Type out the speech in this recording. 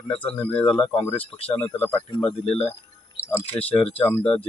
करण्याचा निर्णय झाला. काँग्रेस पक्षानं त्याला पाठिंबा दिलेला आहे. आमचे शहरचे आमदार.